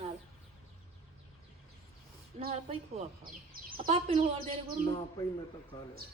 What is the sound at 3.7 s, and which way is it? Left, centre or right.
Speech, centre.